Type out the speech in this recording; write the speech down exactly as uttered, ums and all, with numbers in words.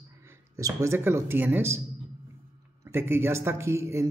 Después de que lo tienes, de que ya está aquí en